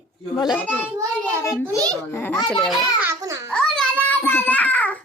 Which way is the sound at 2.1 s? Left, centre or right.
Centre.